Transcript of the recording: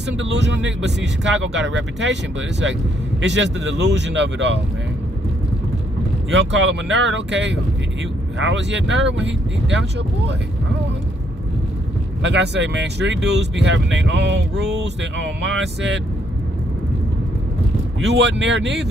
Some delusional niggas, but see, Chicago got a reputation, but it's like, it's just the delusion of it all, man. You don't call him a nerd, okay? How is he a nerd when he down your boy? I don't. Like I say, man, street dudes be having their own rules, their own mindset. You wasn't there neither.